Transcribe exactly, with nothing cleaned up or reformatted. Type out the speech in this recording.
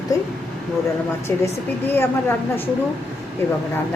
মৌরলা মাছের রেসিপি দিয়ে আমার রান্না শুরু এবং রান্না।